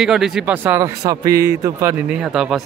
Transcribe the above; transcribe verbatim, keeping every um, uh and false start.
Kondisi pasar sapi Tuban ini atau pasar.